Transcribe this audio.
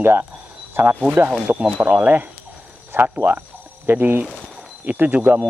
Sangat mudah untuk memperoleh satwa. Jadi itu juga.